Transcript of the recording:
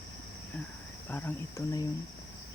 Parang ito na yung.